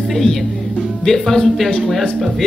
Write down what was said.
Feinha. Faz um teste com elas para ver.